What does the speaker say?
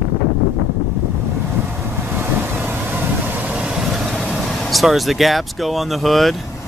As far as the gaps go on the hood,